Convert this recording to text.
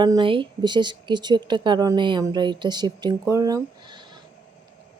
নাই, বিশেষ কিছু একটা কারণে আমরা এটা শিফটিং করলাম।